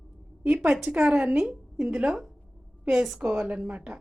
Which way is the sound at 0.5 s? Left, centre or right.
Centre.